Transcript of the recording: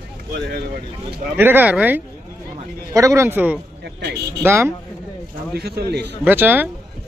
এটা কার ভাই? কটা করে আনছো? একটাই। দাম? দাম 240। বেচা?